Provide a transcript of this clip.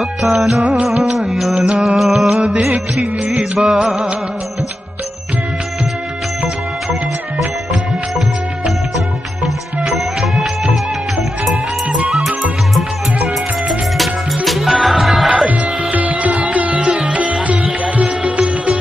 ନୟନ ଦେଖିବା।